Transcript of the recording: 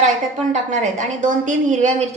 रायत्यात पण टाकणार आहेत आणि 2-3 हिरव्या मिरच्या.